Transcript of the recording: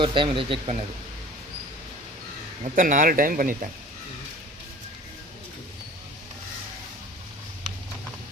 ஒரு time reject பண்ணது. மொத்தம் 4 டைம் பண்ணிட்டேன்.